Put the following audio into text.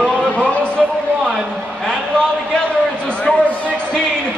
On a bonus of a 1. Add it all together, it's a score of 16.